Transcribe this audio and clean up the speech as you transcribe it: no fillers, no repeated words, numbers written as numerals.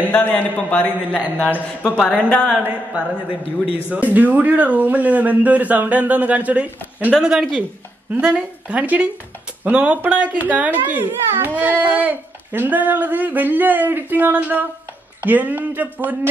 എന്താണ് ഞാനിപ്പം പറയുന്നില്ല എന്നാണ് ഇപ്പൊ പറയണ്ടാന്നാണ് പറഞ്ഞത്. ഡ്യൂഡീസോ ഡ്യൂഡിയുടെ റൂമിൽ നിന്നും എന്തോ ഒരു സൗണ്ട്. എന്താന്ന് കാണിച്ചോടി, എന്താന്ന് കാണിക്ക്, എന്താണ് കാണിക്കടി, ഒന്ന് ഓപ്പൺ ആക്കി കാണിക്ക്. എന്താണുള്ളത്? വലിയ എഡിറ്റിംഗ് ആണല്ലോ എന്റെ പൊന്നെ.